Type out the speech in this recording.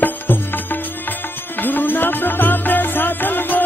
ગુરુના પ્રતાપે સાધલ.